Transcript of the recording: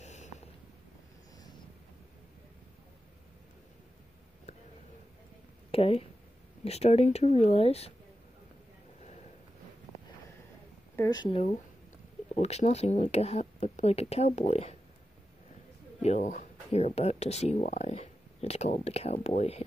Okay, you're starting to realize there's no, it looks nothing like a cowboy. You're about to see why it's called the cowboy.